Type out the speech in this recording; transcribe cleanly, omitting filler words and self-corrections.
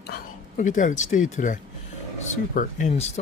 Look at that, it stayed today. Super install.